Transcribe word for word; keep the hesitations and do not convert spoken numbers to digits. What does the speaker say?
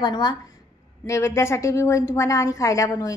बनवा, नैवेद्यासाठी बी होईल तुम्हाला आणि खायला पण होईल.